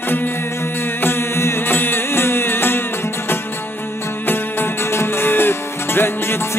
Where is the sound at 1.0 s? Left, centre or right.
Left.